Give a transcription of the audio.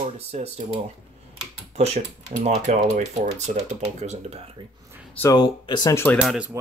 Forward assist, it will push it and lock it all the way forward so that the bolt goes into battery. So essentially that is what